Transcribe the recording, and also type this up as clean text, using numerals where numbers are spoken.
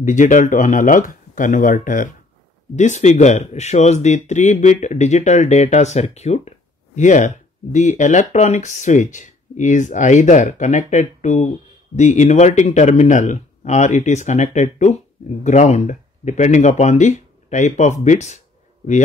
Digital to analog converter. This figure shows the 3-bit digital data circuit. Here, the electronic switch is either connected to the inverting terminal or it is connected to ground, depending upon the type of bits we